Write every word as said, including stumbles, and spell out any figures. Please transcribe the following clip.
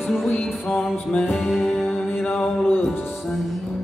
And wheat farms, man, it all looks the same.